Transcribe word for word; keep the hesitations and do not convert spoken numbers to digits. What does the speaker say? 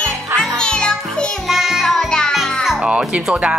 อันนี้รสครีมโซดา อ๋อครีมโซดา